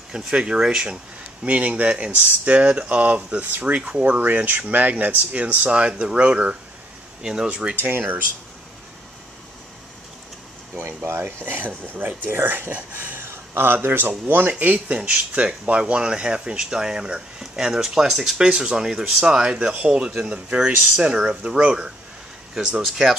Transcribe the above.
Configuration, meaning that instead of the 3/4 inch magnets inside the rotor in those retainers going by right there, there's a 1/8 inch thick by 1.5 inch diameter, and there's plastic spacers on either side that hold it in the very center of the rotor, because those caps